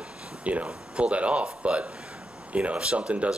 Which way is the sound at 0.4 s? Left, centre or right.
Right.